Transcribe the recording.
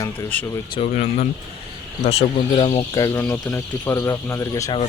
আন্তরিক শুভেচ্ছা অভিনন্দন। দর্শক বন্ধুরা, মক্কা এগ্রোর নতুন একটি পর্বে আপনাদেরকে স্বাগত।